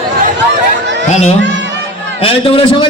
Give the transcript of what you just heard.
Hello, এই তোমরা সবাই।